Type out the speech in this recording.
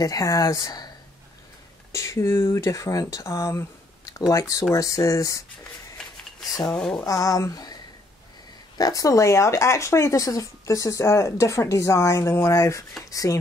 It has two different light sources. So that's the layout. Actually, this is a different design than what I've seen.